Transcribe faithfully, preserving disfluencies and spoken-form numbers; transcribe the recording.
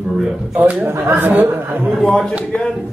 For real. Oh yeah, absolutely. Can we watch it again?